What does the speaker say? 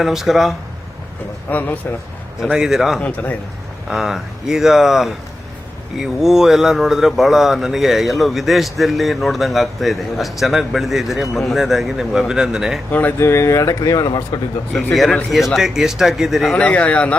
ನಮಸ್ಕಾರ. ಅಣ್ಣ, ನಮಸ್ತೆ ಅಣ್ಣ. ಚೆನ್ನಾಗಿದ್ದೀರಾ? ಹ್ಞೂ, ಚೆನ್ನಾಗಿದೆ. ಈಗ ಈ ಹೂವು ಎಲ್ಲ ನೋಡಿದ್ರೆ ಬಹಳ ನನಗೆ ಎಲ್ಲೋ ವಿದೇಶದಲ್ಲಿ ನೋಡ್ದಂಗೆ ಆಗ್ತಾ ಇದೆ. ಅಷ್ಟು ಚೆನ್ನಾಗಿ ಬೆಳೆದಿದ್ದೀರಿ. ಮೊದಲನೇದಾಗಿ ನಿಮ್ಗೆ ಅಭಿನಂದನೆ. ನೋಡೋಣ, ಇದು 2 ಎಕರೆ ನೀವಣ್ಣ ಮಾಡಿಸ್ಕೊಟ್ಟಿದ್ದು. ಈಗ ಎರಡು ಎಷ್ಟು ಹಾಕಿದ್ದೀರಿ ಈಗ? ಅಣ್ಣ, ಈಗ.